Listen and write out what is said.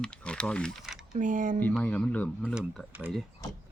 เข้าต่ออีก แม่น ปีใหม่แล้วมันเริ่มไปเด้